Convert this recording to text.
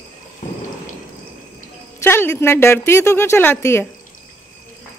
चल, इतना डरती है तो क्यों चलाती है?